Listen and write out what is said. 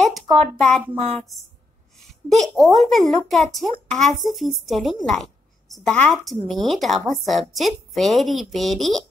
Got bad marks. They all will look at him as if he's telling lie. So that made our Sarbjit very, very